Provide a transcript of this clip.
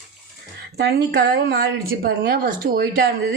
தண்ணி கலரும் மாறிடுச்சு பாருங்கள். ஃபஸ்ட்டு ஒயிட்டாக இருந்தது.